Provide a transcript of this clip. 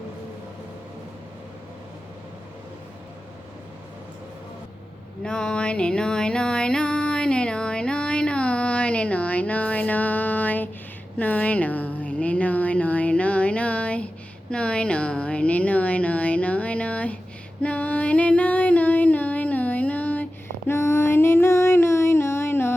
น้อยน้อยน้อยน้อยน้อยน้อยน้อยน้อยน้อยน้อยน้อยน้อยน้อยน้อยน้อยน้อยน้อยน้อยน้อยน้อยน้อยน้อยน้อยน้อยน้อยน้อยน้อยน้อยน้อยน้อยน้อยน้อยน้อยน้อยน้อยน้อยน้อยน้อยน้อยน้อยน้อยน้อยน้อย